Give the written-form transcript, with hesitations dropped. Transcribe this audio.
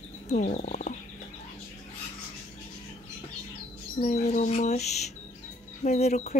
Aww. My little mush. My little